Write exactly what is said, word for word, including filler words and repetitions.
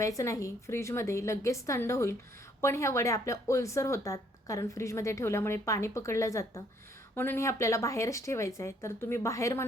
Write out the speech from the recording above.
ठेवायचं नाही फ्रीजमध्ये, लगेच थंड होईल. पण ह्या वड्या आपल्या ओलसर होतात, कारण फ्रीजमध्ये ठेवल्यामुळे पाणी पकडलं जातं, म्हणून हे आपल्याला बाहेरच ठेवायचं आहे. तर तुम्ही बाहेर.